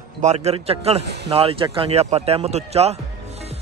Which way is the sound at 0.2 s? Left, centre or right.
Right.